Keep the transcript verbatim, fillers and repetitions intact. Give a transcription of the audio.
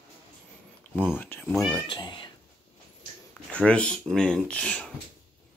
Muévete, muévete. Chris Mintz.